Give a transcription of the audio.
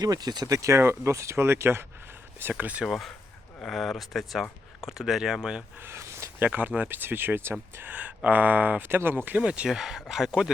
Кліматі це таке досить велике, ось як красиво росте ця кортадерія моя, як гарно вона підсвічується. В теплому кліматі хайкоди.